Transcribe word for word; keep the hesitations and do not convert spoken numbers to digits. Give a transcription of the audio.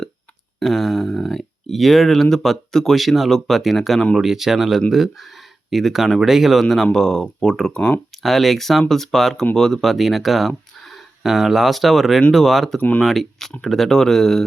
ஏழுலேருந்து பத்து கொஷின் அளவுக்கு பார்த்தீங்கன்னாக்கா நம்மளுடைய சேனல்லேருந்து இதுக்கான விடைகளை வந்து நம்ம போட்டிருக்கோம். அதில் எக்ஸாம்பிள்ஸ் பார்க்கும்போது பார்த்தீங்கன்னாக்கா, லாஸ்ட்டாக ஒரு ரெண்டு வாரத்துக்கு முன்னாடி கிட்டத்தட்ட ஒரு.